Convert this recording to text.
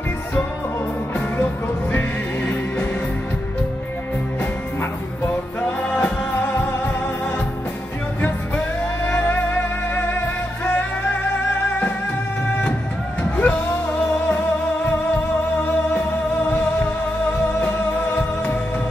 Solo così, ma non importa, io ti aspetterò.